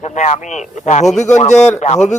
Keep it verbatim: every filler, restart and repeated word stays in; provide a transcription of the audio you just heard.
জন্য আমি এটা আমি হবিগঞ্জের হবি।